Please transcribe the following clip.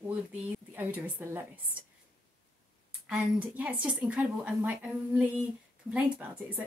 All of these, the odour is the lowest. And yeah, it's just incredible. And my only complaint about it is that